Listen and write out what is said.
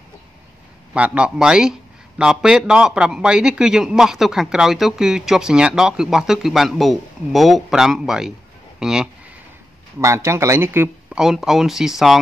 បាទដក3ដល់ពេលដក8នេះគឺយើងបោះទៅខាងក្រោយទៅគឺជាប់សញ្ញាដកគឺបោះទៅគឺបានបូក8ឃើញទេបាទអញ្ចឹងកន្លែងនេះគឺបងប្អូនស៊ីសង។